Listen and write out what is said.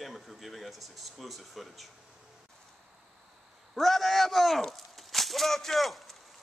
Camera crew giving us this exclusive footage. We're out of ammo! 102!